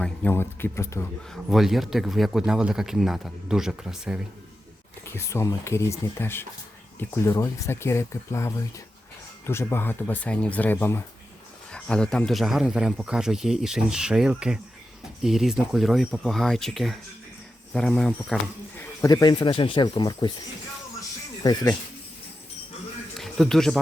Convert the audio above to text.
В нього такий просто вольєр, як одна велика кімната. Дуже красивий. Такі сомики різні теж. І кольорові всякі рибки плавають. Дуже багато басейнів з рибами. Але там дуже гарно, зараз я вам покажу, є і шиншилки, і різнокольорові попугайчики. Зараз ми вам покажемо. Ходи подивимося на шиншилку, Маркусь. Ходи сюди. Тут дуже багато.